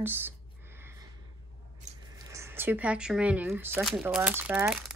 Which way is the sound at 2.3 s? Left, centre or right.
Centre.